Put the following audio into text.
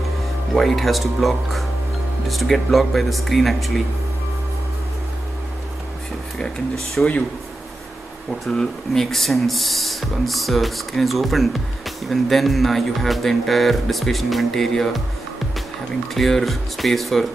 Why it has to block? It is to get blocked by the screen actually. If I can just show you what will make sense once the screen is opened. Even then you have the entire dissipation vent area having clear space for